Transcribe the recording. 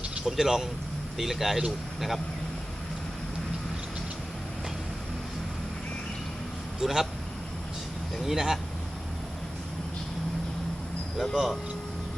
ผมจะลองตีลังกาให้ดูนะครับ ดูนะครับ อย่างนี้นะฮะ แล้วก็